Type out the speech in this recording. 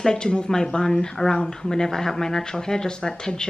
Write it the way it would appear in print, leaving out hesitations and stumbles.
I like to move my bun around whenever I have my natural hair, just that tension.